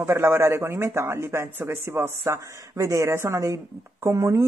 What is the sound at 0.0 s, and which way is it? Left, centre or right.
Speech, right.